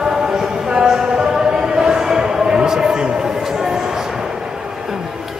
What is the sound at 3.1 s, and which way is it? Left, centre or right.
Music, centre.